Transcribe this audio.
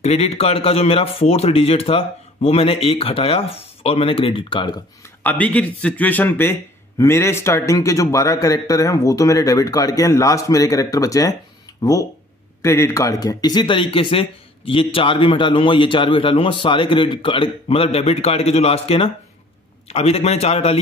Credit card का जो मेरा फोर्थ डिजिट था वो मैंने एक हटाया और मैंने क्रेडिट कार्ड का। अभी की सिचुएशन पे मेरे स्टार्टिंग के जो 12 कैरेक्टर हैं वो तो मेरे डेबिट कार्ड के हैं, लास्ट मेरे कैरेक्टर बचे हैं वो क्रेडिट कार्ड के हैं। इसी तरीके से ये 4 भी मैं हटा लूंगा, ये 4 भी हटा लूंगा, सारे क्रेडिट कार्ड मतलब डेबिट कार्ड के जो लास्ट के हैं ना, अभी तक मैंने 4 हटा लिए।